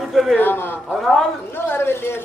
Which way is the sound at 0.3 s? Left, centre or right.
Left.